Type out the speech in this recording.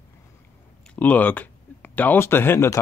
Look, that was the hypnotize.